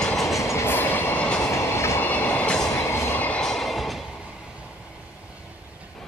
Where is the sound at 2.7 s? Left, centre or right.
Left.